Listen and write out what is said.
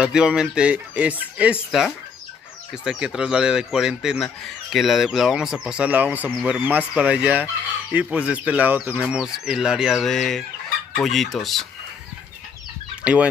Relativamente es esta que está aquí atrás, la área de cuarentena, que la vamos a pasar, la vamos a mover más para allá. Y pues de este lado tenemos el área de pollitos. Y bueno.